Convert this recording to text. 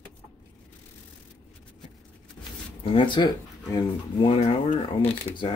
And that's it. In 1 hour, almost exactly.